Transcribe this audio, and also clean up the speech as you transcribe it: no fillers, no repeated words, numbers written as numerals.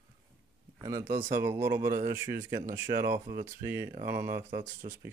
And it does have a little bit of issues getting the shed off of its feet. I don't know if that's just because